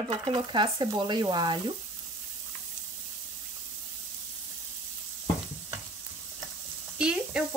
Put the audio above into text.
Vou colocar a cebola e o alho. E eu vou